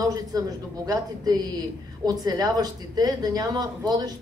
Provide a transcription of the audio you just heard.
Ножица между богатите и оцеляващите, да няма водещо.